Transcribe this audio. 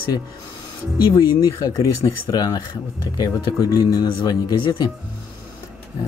И в иных окрестных странах. Вот такое длинное название газеты.